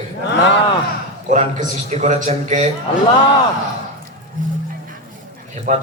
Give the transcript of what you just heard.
না। কোরআনকে সৃষ্টি করেছেন কে? আল্লাহ। হেফাজত।